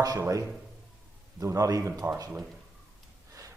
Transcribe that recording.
Partially, though not even partially.